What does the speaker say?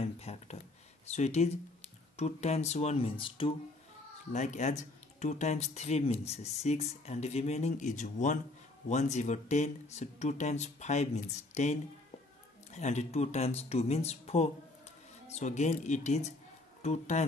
Factor. So it is 2 times 1 means 2, like as 2 times 3 means 6, and remaining is 1, 1 0 10. So 2 times 5 means 10 and 2 times 2 means 4. So again it is 2 times.